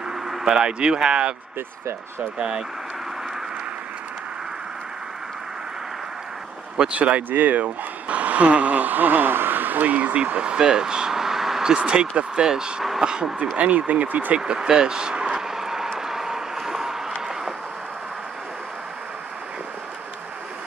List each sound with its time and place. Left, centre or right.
0.1 s speech: centre
2.3 s speech: right
6.9 s speech: right
7.2 s speech: right
10.1 s speech: right; by 11.7 s centre
11.7 s speech: right
13.6 s speech: right
14.3 s speech: right
15.5 s vehicle: centre
16.1 s a sound: centre